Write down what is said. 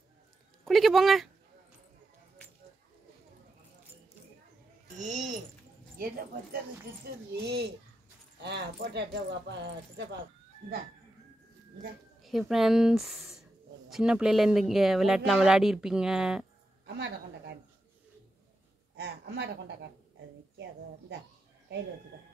குளிக்க போங்க. என்ன பண்றது சித்துதி? போட்டாட்டா அப்பா சித்தப்பா. இந்த இந்த. ஹே ஃப்ரெண்ட்ஸ், சின்ன பிள்ளையில இந்த இங்கே விளையாட்டுலாம் விளையாடி இருப்பீங்க. அம்மாட்ட கொண்ட காமி. அம்மாட்ட கொண்ட காமி. அது நிற்காத. இந்த கையில் வச்சுக்க.